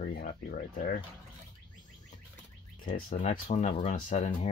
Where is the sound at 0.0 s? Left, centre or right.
Left.